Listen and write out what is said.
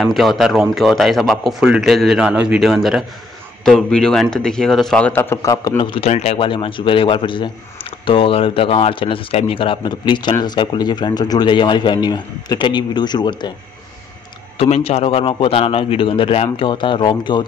RAM क्या होता है, रोम क्या होता है, ये सब आपको फुल डिटेल देने वाला हूँ इस वीडियो के अंदर है। तो वीडियो को एंड तक देखिएगा। तो स्वागत है आप सबका आपका अपना खुद के चैनल टेक वाले हिमांशु पर एक बार फिर से। तो अगर अभी तक हमारा चैनल सब्सक्राइब नहीं करा आपने तो please channel subscribe कर लीजिए फ्रेंड्स, और जुड़ जाइए हमारी फैमिली में। तो चलिए वीडियो को शुरू करते हैं। तो मैं इन चारों बारे में आपको बताना वाला हूँ इस वीडियो के अंदर, रैम क्या होता है, रोम क्या होता है।